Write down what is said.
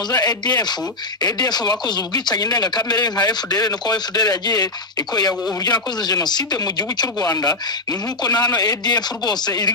Za ADF bakoze ubwicanyi ndengakamere nka FDLR, niko FDLR yagiye uburyo yakoze jenoside mu gihugu cy'u Rwanda, ni nk'uko na hano ADF rwose iri.